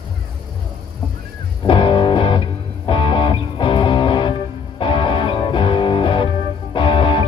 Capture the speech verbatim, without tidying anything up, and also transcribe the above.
(no speech)